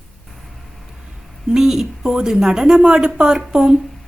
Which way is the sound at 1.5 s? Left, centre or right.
Centre.